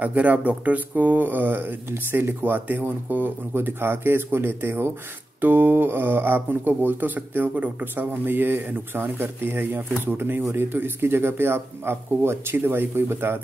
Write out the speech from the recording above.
अगर आप डॉक्टर्स को से लिखवाते हो, उनको दिखा के इसको लेते हो, तो आप उनको बोल तो सकते हो कि डॉक्टर साहब हमें ये नुकसान करती है या फिर सूट नहीं हो रही है, तो इसकी जगह पे आपको वो अच्छी दवाई कोई बता।